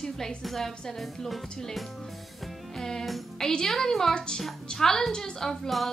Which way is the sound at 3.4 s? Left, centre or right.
Centre.